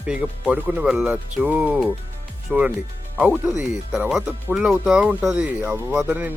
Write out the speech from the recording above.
హ్యాపీగా పడుకుని వెళ్ళొచ్చు. చూడండి, అవుతుంది, తర్వాత ఫుల్ అవుతూ ఉంటుంది, అవ్వదని.